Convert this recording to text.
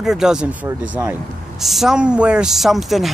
Does infer design. Somewhere something.